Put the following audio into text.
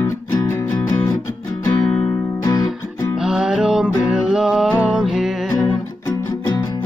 I don't belong here.